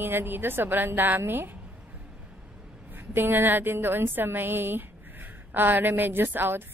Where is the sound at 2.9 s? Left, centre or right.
Right.